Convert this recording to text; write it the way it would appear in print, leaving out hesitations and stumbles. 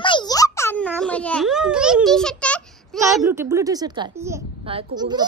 ये पहनना मुझे green T shirt है। काय blue T shirt काय? ये। हाँ, कुकू।